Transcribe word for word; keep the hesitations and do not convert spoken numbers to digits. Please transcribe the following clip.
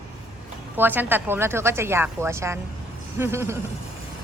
ผัวฉันตัดผมแล้วเธอก็จะอยากผัวฉัน